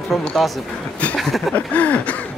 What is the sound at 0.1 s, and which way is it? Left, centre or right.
Speech, centre.